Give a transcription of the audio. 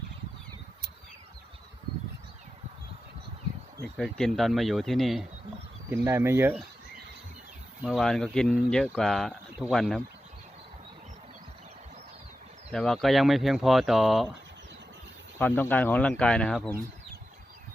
ที่เคยกินตอนมาอยู่ที่นี่ กินได้ไม่เยอะ เมื่อวานก็กินเยอะกว่าทุกวันครับ แต่ว่าก็ยังไม่เพียงพอต่อความต้องการของร่างกายนะครับผม